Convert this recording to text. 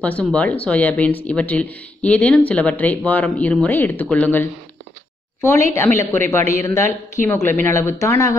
பசும்பால், சோயாபீன்ஸ் இவற்றில் ஏதேனும் சிலவற்றை வாரம் இருமுறை எடுத்துக்கொள்ளுங்கள். ஃபோலேட் அமில குறைபாடு இருந்தால் ஹீமோகுளோபின் அளவு தானாக